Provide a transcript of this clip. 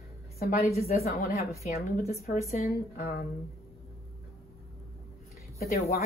Somebody just does not want to have a family with this person. But they're watching.